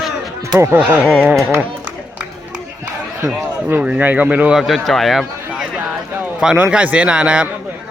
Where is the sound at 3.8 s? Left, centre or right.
Centre.